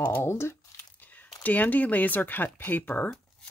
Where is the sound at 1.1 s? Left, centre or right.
Left.